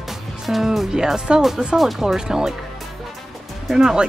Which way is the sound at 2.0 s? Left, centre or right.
Centre.